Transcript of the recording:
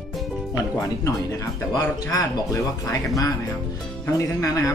อ่อนกว่านิดหน่อยนะครับ แต่ว่ารสชาติบอกเลยว่าคล้ายกันมากนะครับ ทั้งนี้ทั้งนั้นนะครับ